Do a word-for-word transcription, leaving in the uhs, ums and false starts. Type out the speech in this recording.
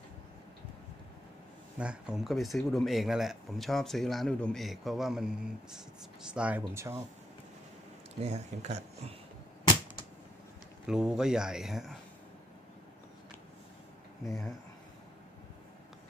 นะผมก็ไปซื้ออุดมเอกนั่นแหละผมชอบซื้อร้านอุดมเอกเพราะว่ามัน สไตล์ผมชอบ นี่ฮะเข็มขัด รูก็ใหญ่ฮะ นี่ฮะ